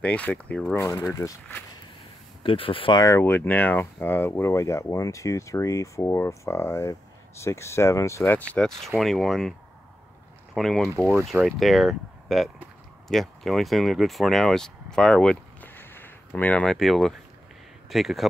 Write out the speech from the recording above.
Basically ruined. They're just good for firewood now. What do I got? 1, 2, 3, 4, 5, 6, 7. So that's 21 boards right there. That, yeah, the only thing they're good for now is firewood. I mean, I might be able to take a couple.